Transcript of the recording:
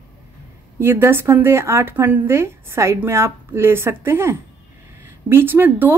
ये 10 फंदे 8 फंदे साइड में आप ले सकते हैं। बीच में 2